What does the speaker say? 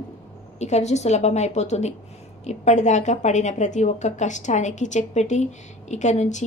ఇక నుంచి సులభమైపోతుంది. ఇప్పటిదాకా పడిన ప్రతి ఒక్క కష్టానికి చెక్ పెట్టి ఇక నుంచి.